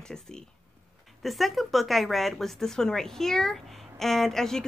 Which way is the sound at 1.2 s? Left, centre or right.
Centre.